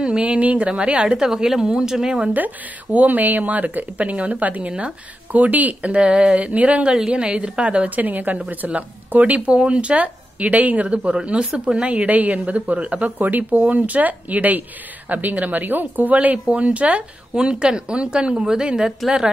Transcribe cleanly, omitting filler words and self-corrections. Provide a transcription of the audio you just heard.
மேனிங்கிற மாதிரி அடுத்த வகையில மூன்றுமே வந்து ஓமேயமா இருக்கு. இப்ப நீங்க வந்து பாத்தீங்கன்னா கொடி, அந்த நிறங்கள்லயே நான் எழுதிருப்பேன், அதை வச்சு நீங்க கண்டுபிடிச்சிடலாம். கொடி போன்ற இடைங்கிறது பொருள், நுசுப்புன்னா இடை என்பது பொருள். அப்ப கொடி போன்ற இடை அப்படிங்கிற மாதிரியும், குவளை போன்ற உண்கண், உண்கண்கும்போது இந்த இடத்துல